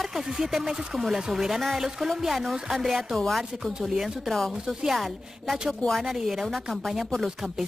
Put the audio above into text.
Casi 7 meses como la soberana de los colombianos, Andrea Tovar se consolida en su trabajo social. La chocoana lidera una campaña por los campesinos.